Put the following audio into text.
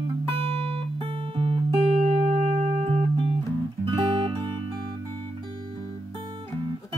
(no speech)